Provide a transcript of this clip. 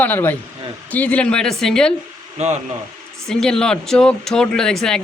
আনার ভাই। হ্যাঁ। কি দিলেন ভাই এটা সিঙ্গেল? নর, নর। সিঙ্গেল not, চোখ ঠোঁটগুলো দেখছেন।